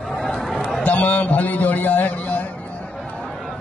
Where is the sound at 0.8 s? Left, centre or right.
Left.